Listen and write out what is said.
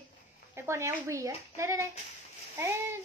Cái quần eo vì ấy. Đây đây đây. Đấy.